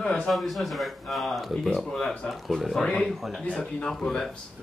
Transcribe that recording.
Yourself, this one is a penis prolapse. Hold it. Sorry, this is a penile prolapse.